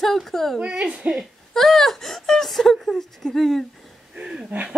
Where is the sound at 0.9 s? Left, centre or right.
Centre.